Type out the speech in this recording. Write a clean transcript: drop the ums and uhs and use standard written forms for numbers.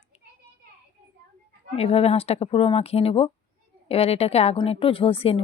এভাবে হাঁসটাকে পুরো মাখিয়ে নেব। এবার এটাকে আগুনে একটু ঝলসিয়ে নেব।